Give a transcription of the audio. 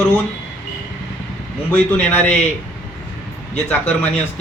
करून मुंबईतून येणारे जे चाकरमानी असतील.